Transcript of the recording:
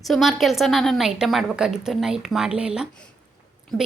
ಸುಮಾರು ಕೆಲಸ ನಾನು ನೈಟೇ ಮಾಡಬೇಕಾಗಿತ್ತು, ನೈಟ್ ಮಾಡಲೇ ಇಲ್ಲ.